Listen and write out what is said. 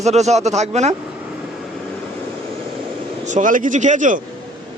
টোসা অত থাকবে না। সকালে কিছু খেয়েছো?